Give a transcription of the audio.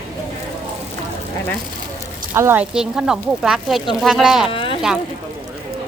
ได้ไหม อร่อยจริงขนมผูกรักเคยกินครั้งแรกจ้ะ